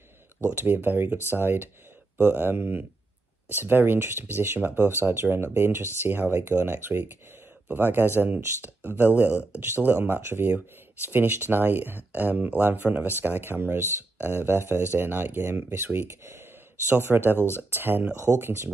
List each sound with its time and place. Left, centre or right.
0.5 s speech: right
2.1 s speech: right
2.5 s speech: right
16.1 s speech: right
16.9 s speech: right